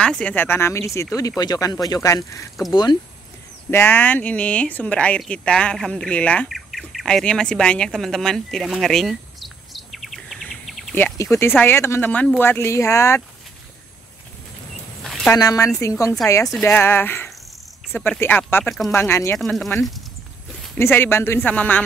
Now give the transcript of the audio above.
Yang saya tanami di situ di pojokan-pojokan kebun. Dan ini sumber air kita, alhamdulillah. Airnya masih banyak teman-teman, tidak mengering. Ya, ikuti saya teman-teman buat lihat tanaman singkong saya sudah seperti apa perkembangannya teman-teman. Ini saya dibantuin sama mama.